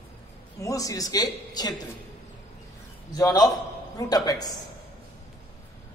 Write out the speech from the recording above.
मूल शीर्ष के क्षेत्र, zone of root apex.